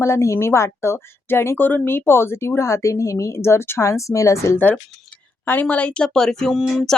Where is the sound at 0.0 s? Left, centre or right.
Left.